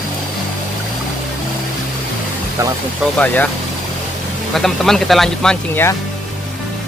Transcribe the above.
Kita langsung coba ya. Oke teman-teman, kita lanjut mancing ya.